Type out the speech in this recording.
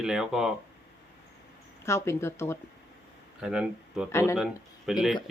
แล้วก็ เข้าเป็นตัวโต๊ด อันนั้นตัวโต๊ดนั้นเป็นเลข